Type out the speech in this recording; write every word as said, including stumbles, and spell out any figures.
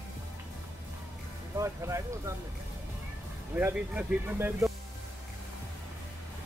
खड़ा है वो सामने, यहाँ बीच में सीट में मैं भी तो।